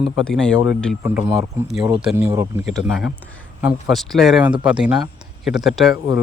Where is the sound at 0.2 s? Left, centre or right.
Centre.